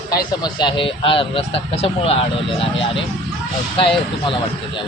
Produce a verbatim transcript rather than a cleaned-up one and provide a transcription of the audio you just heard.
काय समस्या आहे? हा रस्ता कशामुळे अडवलेला आहे आणि अ, काय तुम्हाला वाटतं त्यावर?